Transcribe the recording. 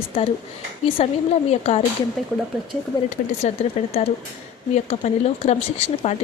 ఈ సమయంలో మీ యొక్క ఆరోగ్యంపై కూడా ప్రత్యేకమైనటువంటి శ్రద్ధను పెడతారు. మీ యొక్క పనిలో క్రమశిక్షణ.